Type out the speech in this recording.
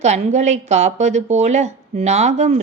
கண்களைக் காப்பது போல நாகம்.